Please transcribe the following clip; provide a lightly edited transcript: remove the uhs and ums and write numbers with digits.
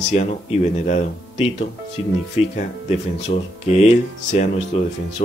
Anciano y venerado. Tito significa defensor. Que Él sea nuestro defensor.